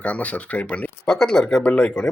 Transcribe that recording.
மறக்காமல் சப்ஸ்கிரைப் பண்ணி பக்கத்தில் இருக்க பெல் ஐக்கானே.